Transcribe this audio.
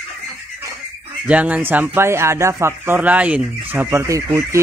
Jangan sampai ada faktor lain seperti kucing.